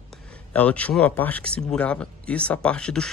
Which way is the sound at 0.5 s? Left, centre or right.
Centre.